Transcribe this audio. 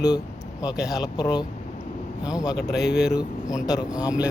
ఒక హెల్పరు, ఒక డ్రైవరు ఉంటారు.